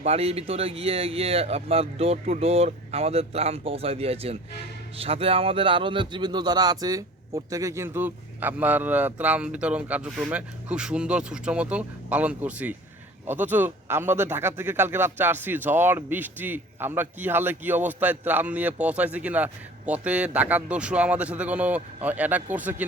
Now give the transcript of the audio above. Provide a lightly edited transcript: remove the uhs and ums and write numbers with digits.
বাড়ির ভিতরে গিয়ে গিয়ে আপনার ডোর টু ডোর আমাদের ত্রাণ পৌঁছায় দিয়েছেন। সাথে আমাদের আরও নেতৃবৃন্দ যারা আছে প্রত্যেকে কিন্তু আপনার ত্রাণ বিতরণ কার্যক্রমে খুব সুন্দর সুষ্ঠু মতো পালন করছি। অথচ আমাদের ঢাকা থেকে কালকে রাত্রে আসছি, ঝড় বৃষ্টি, আমরা কি হালে কি অবস্থায় ত্রাণ নিয়ে পৌঁছাইছি কিনা, পথে ডাকাত দস্যু আমাদের সাথে কোনো অ্যাটাক করছে কিনা।